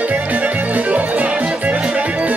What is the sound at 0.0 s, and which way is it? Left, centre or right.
Music, right.